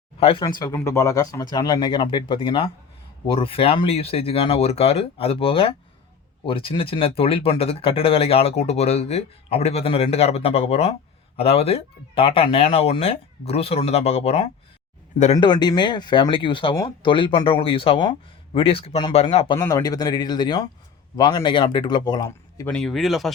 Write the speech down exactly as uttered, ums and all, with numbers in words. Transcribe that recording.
Hi friends, welcome to Bala Cars. நம்ம சேனலில் இன்றைக்கான அப்டேட் பார்த்தீங்கன்னா, ஒரு ஃபேமிலி யூசேஜுக்கான ஒரு காரு, அது போக ஒரு சின்ன சின்ன தொழில் பண்ணுறதுக்கு, கட்டிட வேலைக்கு ஆளை கூட்டு போகிறதுக்கு, அப்படி பார்த்தீங்கன்னா ரெண்டு காரை பற்றி தான் பார்க்க போகிறோம். அதாவது டாட்டா நேனோ ஒன்று, க்ரூசர் ஒன்று தான் பார்க்க போகிறோம். இந்த ரெண்டு வண்டியுமே ஃபேமிலிக்கு யூஸ் ஆகும், தொழில் பண்ணுறவங்களுக்கு யூஸ் ஆகும். வீடியோ ஸ்கிப் பண்ணாம பாருங்கள். அப்போ தான் அந்த வண்டி பற்றின டீட்டெயில் தெரியும். வாங்க, இன்றைக்கான அப்டேட்டுக்குள்ளே போகலாம். இப்போ நீங்கள் வீடியோவில் ஃபஸ்ட்.